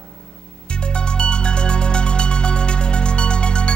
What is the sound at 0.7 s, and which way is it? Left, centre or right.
Music, left.